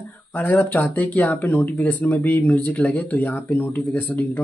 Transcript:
और अगर आप चाहते हैं कि यहाँ पे नोटिफिकेशन में भी म्यूजिक लगे तो यहाँ पे नोटिफिकेशन रिंगटोन।